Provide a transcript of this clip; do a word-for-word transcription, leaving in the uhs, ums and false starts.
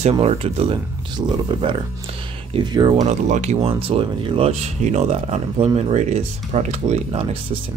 Similar to Dillon, just a little bit better. If you're one of the lucky ones to live in Deer Lodge, you know that unemployment rate is practically non-existent.